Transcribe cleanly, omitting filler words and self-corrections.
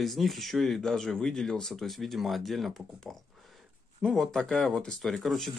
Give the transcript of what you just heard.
Из них еще и даже выделился, то есть, видимо, отдельно покупал. Ну, вот такая вот история. Короче,